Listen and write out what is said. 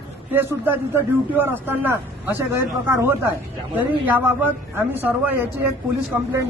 ते सुद्धा तिथं ड्युटीवर असताना असे गैरप्रकार होत आहे. तरी याबाबत आम्ही सर्व याची एक पोलीस कंप्लेंट.